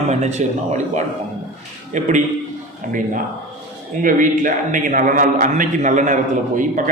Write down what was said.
நம்ம என்ன செய்யணும்னா வழிபாடு பண்ணணும். எப்படி அப்படின்னா, உங்கள் வீட்டில் அன்னைக்கு நல்ல நாள், அன்னைக்கு நல்ல நேரத்தில் போய் பக்கத்தில்.